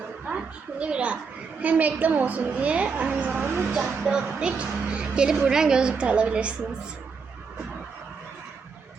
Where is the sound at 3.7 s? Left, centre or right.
Centre.